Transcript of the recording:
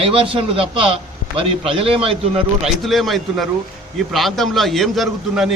డైవర్షన్లు తప్ప మరి ప్రజలేమవుతున్నారు, రైతులేమవుతున్నారు, ఈ ప్రాంతంలో ఏం జరుగుతుందని.